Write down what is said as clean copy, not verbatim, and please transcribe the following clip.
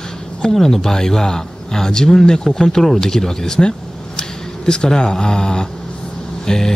ホムラの場合は自分でこうコントロールできるわけですね。ですから、